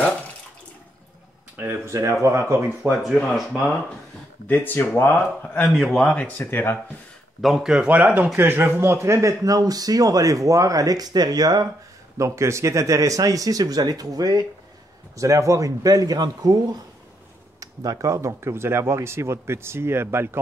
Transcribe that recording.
Vous allez avoir encore une fois du rangement, des tiroirs, un miroir, etc. Donc voilà, donc je vais vous montrer maintenant aussi, on va aller voir à l'extérieur. Donc ce qui est intéressant ici, c'est que vous allez avoir une belle grande cour. D'accord? Donc vous allez avoir ici votre petit balcon.